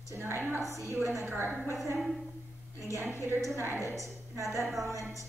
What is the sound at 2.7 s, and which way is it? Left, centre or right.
A woman's voice, right.